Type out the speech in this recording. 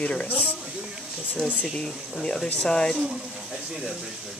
Uterus. So I see on the other side.